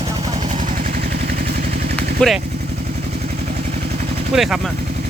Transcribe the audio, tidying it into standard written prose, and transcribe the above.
ผู้ใด ผู้ใดขับมา